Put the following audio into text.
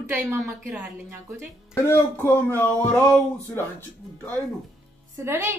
ጉዳይ ማማክርሃለኝ አጎቴ። እኔ እኮ የሚያወራው ስለ አንቺ ጉዳይ ነው። ስለ እኔ?